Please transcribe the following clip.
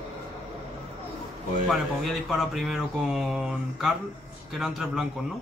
Pues... Vale, pues voy a disparar primero con Carl, que eran tres blancos, ¿no?